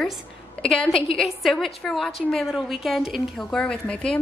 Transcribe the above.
Again, thank you guys so much for watching my little weekend in Kilgore with my family.